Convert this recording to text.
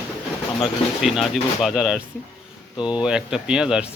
আমরা কিন্তু সেই নাজিরপুর বাজার আসছি। তো একটা পেঁয়াজ আসছে।